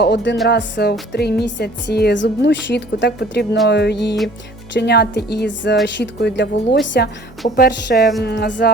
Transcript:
Один раз в 3 місяці зубну щітку, так потрібно її вчиняти із щіткою для волосся. По-перше, за